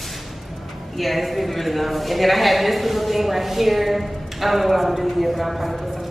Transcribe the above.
Yeah, it's really, really long. And then I have this little thing right here. I don't know what I'm gonna do yet, but I'll probably put something.